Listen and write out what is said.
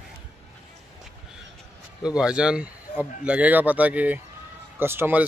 तो भाईजान अब लगेगा पता कि कस्टमर।